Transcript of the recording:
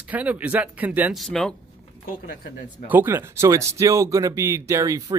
Kind of, is that condensed milk? Coconut condensed milk. Coconut. So it's still going to be dairy free.